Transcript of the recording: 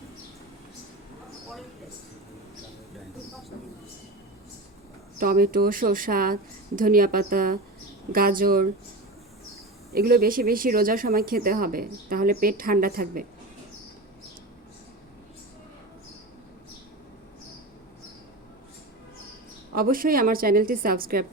Tomato, শসা, ধনিয়া পাতা, গাজর এগুলো বেশি বেশি রোজার সময় খেতে হবে, তাহলে পেট ঠান্ডা থাকবে। অবশ্যই আমার চ্যানেলটি সাবস্ক্রাইব।